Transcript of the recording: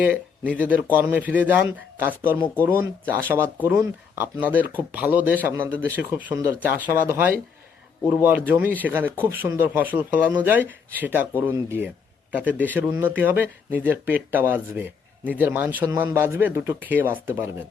নিজেদের কর্মে ফিরে যান, কাজকর্ম করুন, চাষাবাদ করুন। আপনাদের খুব ভালো দেশ, আপনাদের দেশে খুব সুন্দর চাষাবাদ হয়, উর্বর জমি, সেখানে খুব সুন্দর ফসল ফলানো যায়, সেটা করুন গিয়ে। তাতে দেশের উন্নতি হবে, নিজের পেটটা বাঁচবে, নিজের মান সম্মান বাঁচবে, দুটো খেয়ে বাঁচতে পারবেন।